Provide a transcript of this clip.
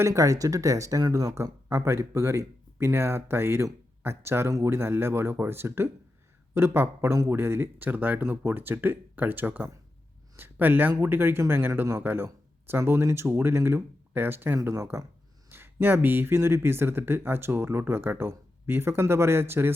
എന്തായാലും കഴിച്ചിട്ട് ടേസ്റ്റ് അങ്ങോട്ട് നോക്കാം. ആ പരിപ്പ് കറിയും പിന്നെ ആ തൈരും അച്ചാറും കൂടി നല്ലപോലെ കുഴച്ചിട്ട് ഒരു പപ്പടവും കൂടി അതിൽ ചെറുതായിട്ടൊന്ന് പൊടിച്ചിട്ട് കഴിച്ചു നോക്കാം. അപ്പോൾ എല്ലാം കൂട്ടി കഴിക്കുമ്പോൾ എങ്ങനെയുണ്ടെന്ന് നോക്കാമല്ലോ. സംഭവം ഒന്നിനും ചൂടില്ലെങ്കിലും ടേസ്റ്റ് എങ്ങനെയുണ്ടെന്ന് നോക്കാം. ഇനി ആ ബീഫിൽ നിന്നൊരു പീസ് എടുത്തിട്ട് ആ ചോറിലോട്ട് വെക്കാം കേട്ടോ. ബീഫൊക്കെ എന്താ പറയുക, ചെറിയ.